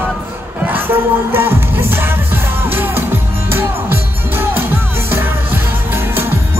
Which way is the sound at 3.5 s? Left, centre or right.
Right.